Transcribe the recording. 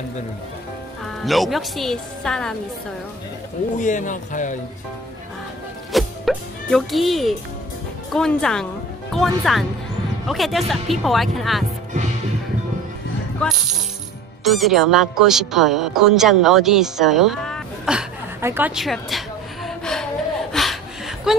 안 되니까. 아, 몇 시 사람 있어요? 오후에나 가야지. 여기 곤장, 곤장. Okay, there's people I can ask. 두드려 맞고 싶어요. 곤장 어디 있어요? I got tripped.